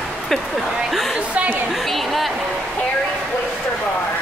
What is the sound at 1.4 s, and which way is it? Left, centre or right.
Speech, right.